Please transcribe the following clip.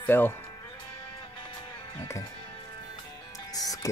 Fell. Okay. Skip.